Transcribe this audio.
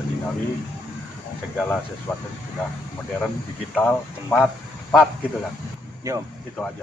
Ciawi segala sesuatu sudah modern, digital, cepat, cepat gitu kan. Ya Om. Itu aja.